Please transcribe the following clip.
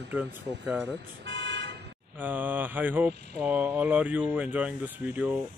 Nutrients for carrots. I hope all are you enjoying this video.